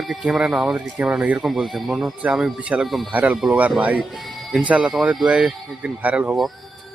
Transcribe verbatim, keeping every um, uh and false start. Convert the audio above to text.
Camera না, আমাদেরকে camera না, এরকম বলছে। মনে হচ্ছে আমি বিশাল একদম ভাইরাল ব্লগার ভাই। ইনশাল্লাহ তোমাদের দোয়ায় একদিন ভাইরাল হবো।